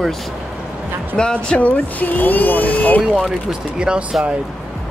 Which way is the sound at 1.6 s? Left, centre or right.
Left.